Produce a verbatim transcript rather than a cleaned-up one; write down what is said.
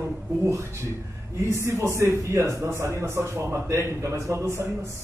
Curte. E se você via as dançarinas só de forma técnica, mas uma dançarina.